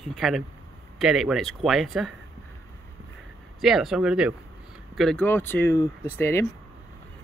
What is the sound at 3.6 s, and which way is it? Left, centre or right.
Speech, centre.